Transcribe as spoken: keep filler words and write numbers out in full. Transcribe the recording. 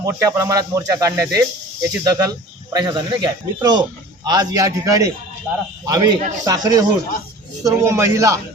मोठ्या प्रमाणात मोर्चा काढण्यात येईल, याची दखल प्रशासनाने घ्यावी. मित्र, आज या ठिकाणी आम्ही साखरेहून सर्व महिला.